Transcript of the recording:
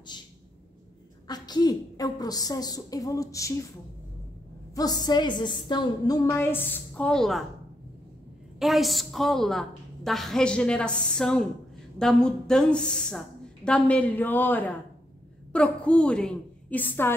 Aqui é o processo evolutivo. Vocês estão numa escola. É a escola da regeneração, da mudança, da melhora. Procurem estar